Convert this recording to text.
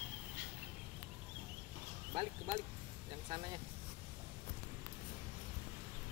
Balik kebalik yang sananya.